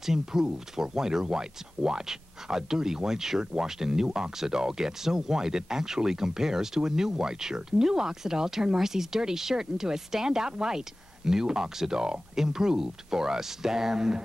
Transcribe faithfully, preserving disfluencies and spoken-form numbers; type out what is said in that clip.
It's improved for whiter whites. Watch. A dirty white shirt washed in new Oxydol gets so white it actually compares to a new white shirt. New Oxydol turned Marcy's dirty shirt into a standout white. New Oxydol. Improved for a stand.